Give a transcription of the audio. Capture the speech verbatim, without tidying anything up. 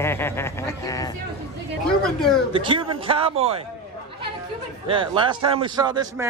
Cuban dude. The Cuban cowboy. I had a Cuban. Yeah, last time we saw this man.